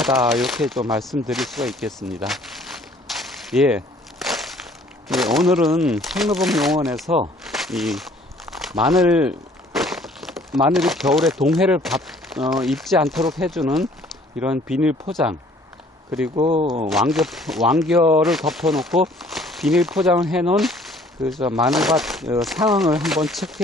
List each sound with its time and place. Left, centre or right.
0.0 s speech: centre
3.2 s a sound: centre
5.0 s speech: centre
7.1 s speech: centre
7.4 s speech: centre
16.3 s speech: right
16.9 s speech: centre